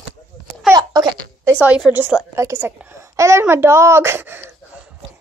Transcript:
Hiya. Okay. They saw you for just like a second. Hey, there's my dog.